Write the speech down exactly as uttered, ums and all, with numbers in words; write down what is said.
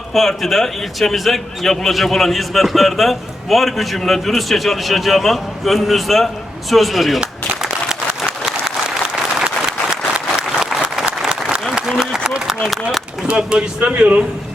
Parti'de ilçemize yapılacak olan hizmetlerde var gücümle dürüstçe çalışacağıma önünüzde söz veriyorum. Ben konuyu çok fazla uzatmak istemiyorum.